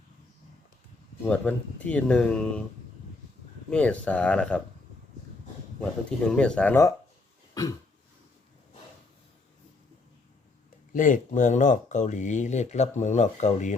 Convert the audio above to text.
งวดวันที่1เมษานะครับ งวดวันที่1เมษาเนาะ เลขเมืองนอกเกาหลี เลขลับเมืองนอกเกาหลี